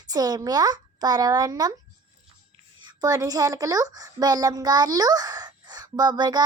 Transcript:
సేమియా, పరమాన్నం, పొడి శనగలు, బెల్లం గారెలు, బొబ్బరి.